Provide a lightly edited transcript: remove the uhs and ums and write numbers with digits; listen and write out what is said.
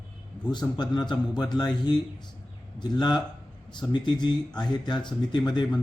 भूसंपादनाचा मोबदलाही जिल्हा समिती जी आहे त्या समितीमध्ये.